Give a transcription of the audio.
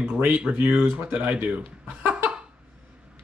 Great reviews. What did I do?